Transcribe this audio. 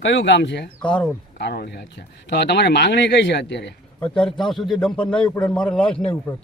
કયું ગામ છે? કારોલ. કારોલ છે, અચ્છા. તો તમારે માંગણી કઈ છે અત્યારે? અત્યારે ત્યાં સુધી ડમ્પર નહીં ઉપડે ને મારે લાશ નહીં ઉપડે.